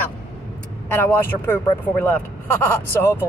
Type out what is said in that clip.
And I watched her poop right before we left. So hopefully.